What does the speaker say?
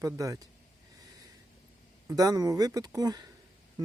Подати. В даному випадку.